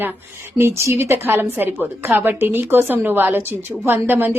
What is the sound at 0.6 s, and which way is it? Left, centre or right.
A woman's voice, right.